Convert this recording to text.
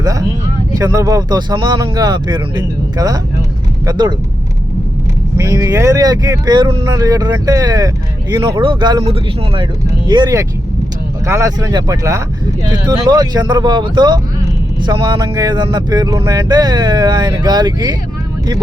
కదా, చంద్రబాబుతో సమానంగా పేరుండేది కదా, పెద్దోడు. మీ ఏరియాకి పేరున్న లీడర్ అంటే ఈయనొకడు గాలి ముద్దుకృష్ణమనాయుడు ఏరియాకి, కాళహస్తి అని చెప్పట్లా. చిత్తూరులో చంద్రబాబుతో సమానంగా ఏదన్నా పేర్లు ఉన్నాయంటే ఆయన గాలికి. ఈ.